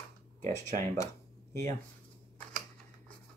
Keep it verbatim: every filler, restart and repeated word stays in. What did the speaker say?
Gas chamber here.